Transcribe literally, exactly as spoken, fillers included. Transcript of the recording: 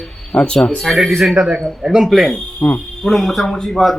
আচ্ছা। সাইডের ডিজাইনটা দেখেন, একদম প্লেন, হুম কোনো মোচামুচি বা।